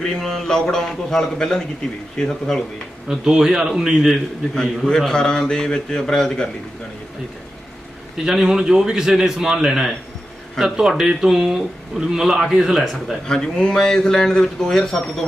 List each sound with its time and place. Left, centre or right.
0.0 s speech: centre
3.1 s a man's voice: centre
4.5 s speech: centre
8.2 s a man's voice: centre
13.2 s speech: centre